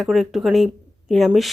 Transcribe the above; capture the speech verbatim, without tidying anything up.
করে একটুখানি নিরামিষ।